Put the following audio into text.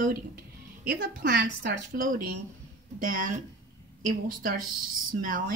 Floating. If the plant starts floating, then it will start smelling.